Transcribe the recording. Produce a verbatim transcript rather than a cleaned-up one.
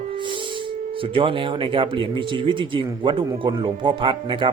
สุดยอดแล้วนะครับเหรียญมีชีวิตจริงๆ วัตถุมงคลหลวงพ่อพัดนะครับ